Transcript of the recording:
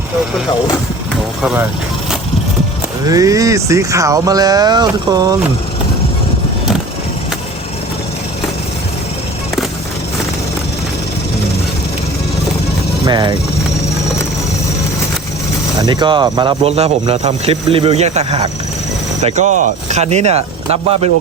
ขึ้นเขา โอ้เข้าไป เฮ้ย สีขาวมาแล้วทุกคน แหม อันนี้ก็มารับรถนะครับผมเราทำคลิปรีวิวแยกต่างหาก แต่ก็คันนี้เนี่ย นับว่าเป็นโอ